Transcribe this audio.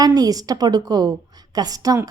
ఇష్టపడుకో, కష్టం.